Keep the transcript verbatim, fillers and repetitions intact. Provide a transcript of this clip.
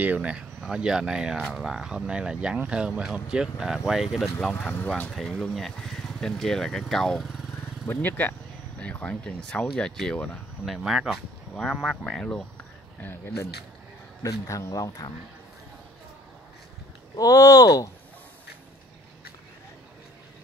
Chiều nè, đó, giờ này là, là hôm nay là vắng hơn với hôm trước, là quay cái đình Long Thạnh hoàn thiện luôn nha. Trên kia là cái cầu Bến Nhất á, đây khoảng chừng sáu giờ chiều rồi đó. Hôm nay mát không? Quá mát mẻ luôn. À, cái đình đình thần Long Thạnh. Ô.